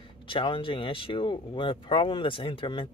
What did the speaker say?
Challenging issue, a problem that's intermittent.